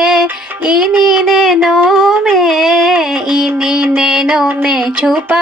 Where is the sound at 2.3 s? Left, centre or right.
Centre.